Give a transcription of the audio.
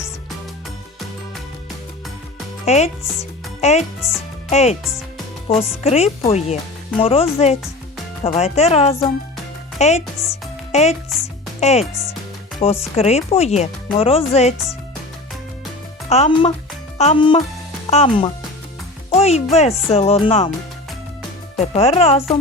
Ець, ець, ець, поскрипує морозець. Давайте разом. Ець, ець, ець, поскрипує морозець. Ам, ам, ам. Ой, весело нам. Тепер разом.